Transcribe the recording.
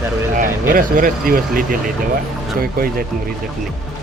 હા, વરસ વરસ દિવસ લીધેલી દવા, કોઈ કોઈ જાતનું રિઝલ્ટ નહીં.